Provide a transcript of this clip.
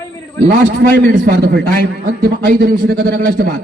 Last 5 minutes for the full time. ಅಂತಿಮ 5 ನಿಮಿಷದ ಕದನಗಳಷ್ಟೇ ಬಾಕಿ.